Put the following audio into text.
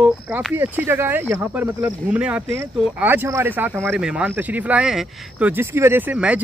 काफ़ी अच्छी जगह है, यहाँ पर मतलब घूमने आते हैं। तो आज हमारे साथ हमारे मेहमान तशरीफ़ लाए हैं, तो जिसकी वजह से मैं।